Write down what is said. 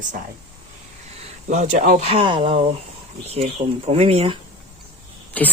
สาย เราจะเอาผ้าเรา โอเค ผมไม่มีนะ